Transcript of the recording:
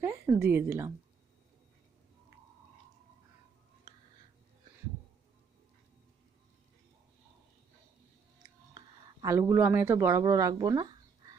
দিয়ে দিলাম। আলুগুলো আমি এত বড় বড় রাখবো না।